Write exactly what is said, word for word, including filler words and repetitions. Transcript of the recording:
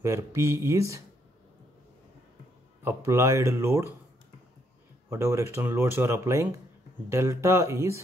Where P is applied load, whatever external loads you are applying, delta is.